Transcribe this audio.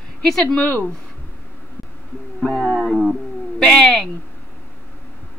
He said move. Bang. Bang.